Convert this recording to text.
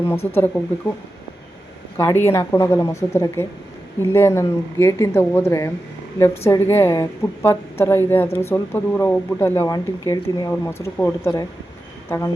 ಮೊಸರು ತರಕ್ಕೆ ಹೋಗಬೇಕು. ಗಾಡಿ ಏನು ಹಾಕ್ಕೊಂಡೋಗಲ್ಲ ಮೊಸರು ತರೋಕ್ಕೆ. ಇಲ್ಲೇ ನನ್ನ ಗೇಟಿಂದ ಹೋದರೆ ಲೆಫ್ಟ್ ಸೈಡ್ಗೆ ಫುಟ್ಪಾತ್ ಥರ ಇದೆ. ಅದ್ರಲ್ಲಿ ಸ್ವಲ್ಪ ದೂರ ಹೋಗ್ಬಿಟ್ಟು ಅಲ್ಲಿ ಆಂಟಿನ ಕೇಳ್ತೀನಿ, ಅವ್ರು ಮೊಸರು ಕೊಡ್ತಾರೆ, ತಗೊಂಡು.